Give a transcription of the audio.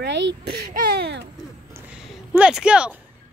Right? Let's go.